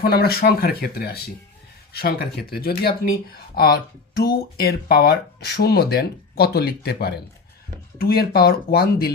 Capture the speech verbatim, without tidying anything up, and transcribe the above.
এখন আমরা সংখ্যার ক্ষেত্রে আসি। সংখ্যার ক্ষেত্রে যদি আপনি টু এর পাওয়ার শূন্য দেন, কত লিখতে পারেন? টু এর পাওয়ার ওয়ান দিলে।